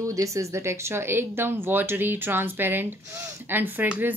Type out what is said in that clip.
This is the texture, एकदम watery, transparent and fragrance.